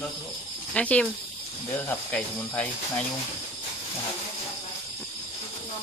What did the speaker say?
อาชิม เด้อครับไก่สมุนไพรนายุงนะครับ